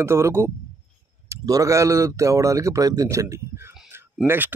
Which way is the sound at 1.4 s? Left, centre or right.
Right.